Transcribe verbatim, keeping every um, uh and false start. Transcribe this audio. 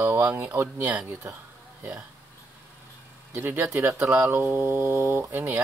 Wangi oudnya gitu ya. Jadi dia tidak terlalu ini ya.